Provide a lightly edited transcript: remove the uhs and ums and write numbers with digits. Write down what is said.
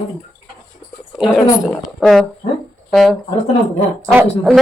ఏడుస్తున్నారు. అరుస్తూనే ఉంటుందా?